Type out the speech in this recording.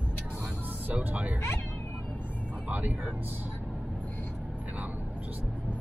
I'm so tired. My body hurts. And I'm just